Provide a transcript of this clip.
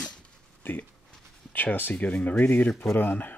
The chassis getting the radiator put on.